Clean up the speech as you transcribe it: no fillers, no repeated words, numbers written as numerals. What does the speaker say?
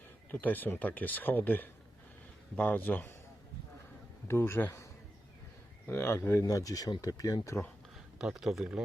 Tutaj są takie schody bardzo duże, jakby na 10. piętro. Tak to wygląda.